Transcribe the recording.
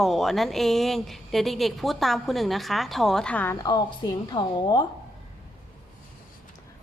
นั่นเอง เดี๋ยวเด็กๆพูดตามครูหนึ่งนะคะ ถอฐานออกเสียงถอ